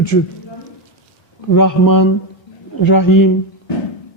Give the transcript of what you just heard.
Gücü. Rahman, Rahim.